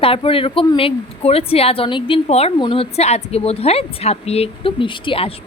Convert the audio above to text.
তারপর এরকম মেঘ করেছে আজ অনেক দিন পর, মনে হচ্ছে আজকে বোধহয় ঝাঁপিয়ে একটু বৃষ্টি আসবে।